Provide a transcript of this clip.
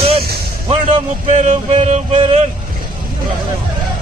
1 30 30 30.